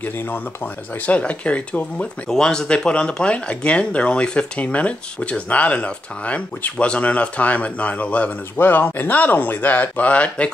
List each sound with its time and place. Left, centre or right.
1.0 s speech: left
2.2 s speech: centre